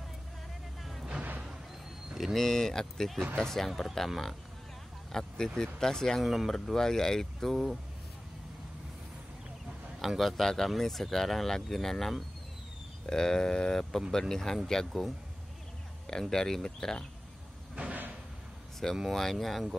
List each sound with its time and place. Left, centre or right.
2.1 s speech: centre
5.1 s speech: centre
6.2 s speech: centre
6.5 s speech: centre
9.9 s speech: centre
16.1 s speech: centre
17.7 s door: right
18.8 s speech: centre